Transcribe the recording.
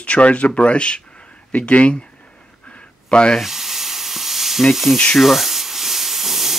Charge the brush again by making sure.